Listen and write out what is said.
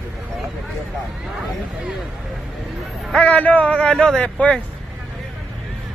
Hágalo, hágalo después.